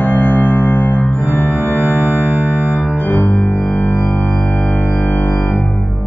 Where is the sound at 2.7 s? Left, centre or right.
Left.